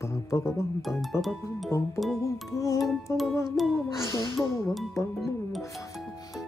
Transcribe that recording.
パンパパパンパンパパパンパンパパパンパンパパパンパパパンパパパンパン。